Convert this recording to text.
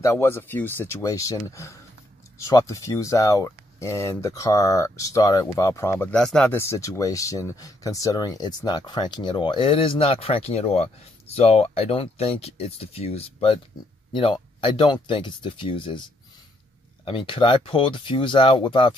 That was a fuse situation. Swap the fuse out and the car started without problem. But that's not this situation, considering it's not cranking at all. It is not cranking at all. So I don't think it's the fuse, but you know, I don't think it's the fuses. I mean, could I pull the fuse out without